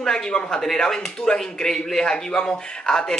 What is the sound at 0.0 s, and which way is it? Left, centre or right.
A man's voice, centre.